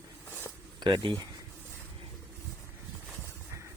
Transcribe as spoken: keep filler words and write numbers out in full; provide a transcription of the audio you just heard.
เกิดดี